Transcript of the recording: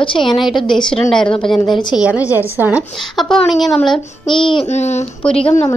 ചെയ്യാനായിട്ട് ഉദ്ദേശിച്ചിട്ടുണ്ടായിരുന്നു. അപ്പോൾ ഞാൻ എന്തായാലും ചെയ്യാമെന്ന് വിചാരിച്ചതാണ്. അപ്പോൾ ആണെങ്കിൽ നമ്മൾ ഈ പുരികം നമ്മൾ